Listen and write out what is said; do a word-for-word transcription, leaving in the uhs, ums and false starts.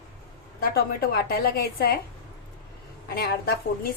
अर्धा टोमॅटो वाटायला घ्यायचा आहे आणि अर्धा फोडणी.